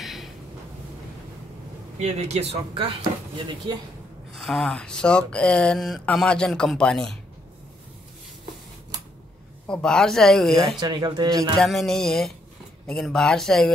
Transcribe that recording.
ये देखिए सॉक का, ये देखिए। हाँ, sock and Amazon company, वो बाहर से आए हुए है। अच्छा निकलते हैं। जिद्दा में नहीं है लेकिन बाहर से आए हुए।